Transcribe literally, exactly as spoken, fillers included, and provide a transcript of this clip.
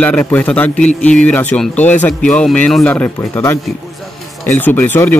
La respuesta táctil y vibración, todo desactivado menos la respuesta táctil. El supresor, yo